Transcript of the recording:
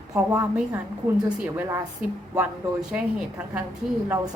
เพราะว่าไม่งั้นคุณจะเสียเวลา 10 วันโดยใช่เหตุทั้งๆที่เรา